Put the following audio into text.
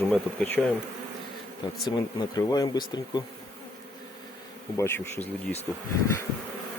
Метод качаємо. Так, це ми накриваємо бистренько. Побачимо, що злодійство.